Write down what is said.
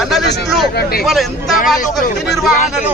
జర్నలిస్టులు ఇవాళ ఎంత వాళ్ళు ఒక విధి నిర్వహణలో.